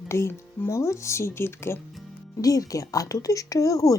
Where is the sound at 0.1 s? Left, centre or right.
Left.